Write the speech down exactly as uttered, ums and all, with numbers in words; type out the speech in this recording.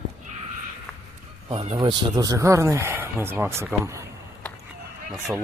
Ладно, вечір дуже гарний. Ми з Максиком насолоджуємося.